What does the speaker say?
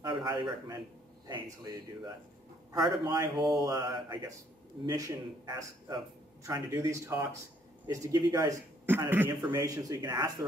I would highly recommend paying somebody to do that. Part of my whole, I guess, mission of trying to do these talks is to give you guys kind of the information so you can ask the